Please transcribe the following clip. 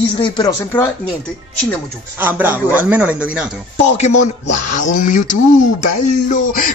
Disney, però sempre niente, scendiamo giù. Ah, bravo, allora, almeno l'hai indovinato. Pokémon, wow, Mewtwo, bello!